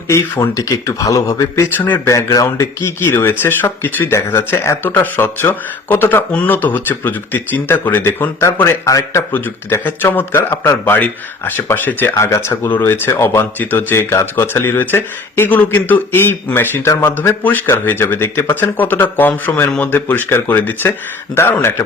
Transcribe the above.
এই ফোনটিকে একটু ভালোভাবে পেছনের ব্যাকগ্রাউন্ডে কি কি রয়েছে সবকিছুই দেখা যাচ্ছে, এতটা স্বচ্ছ, কতটা উন্নত হচ্ছে প্রযুক্তি চিন্তা করে দেখুন। তারপরে আরেকটা প্রযুক্তি দেখায় চমৎকার, আপনার বাড়ির আশেপাশে যে আগাছাগুলো রয়েছে, অবাঞ্ছিত যে গাছগাছালি রয়েছে, এগুলো কিন্তু এই মেশিনটার মাধ্যমে পরিষ্কার হয়ে যাবে। দেখতে পাচ্ছেন কতটা কম সময়ের মধ্যে পরিষ্কার করে দিচ্ছে, দারুণ একটা।